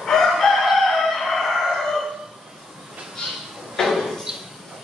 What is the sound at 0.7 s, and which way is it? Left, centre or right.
Chicken, centre.